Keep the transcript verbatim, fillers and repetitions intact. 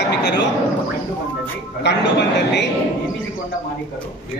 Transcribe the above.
ಕಾರ್ಮಿಕರು ಕಂಡು ಬಂದಲ್ಲಿ ಕಂಡು ಬಂದಲ್ಲಿ ನೇಮಿಸಿಕೊಂಡ ಮಾಲೀಕರು.